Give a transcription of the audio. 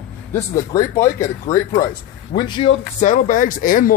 This is a great bike at a great price. Windshield, saddlebags, and more.